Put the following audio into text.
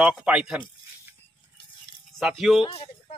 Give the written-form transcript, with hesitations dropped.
Rock Python. साथियों,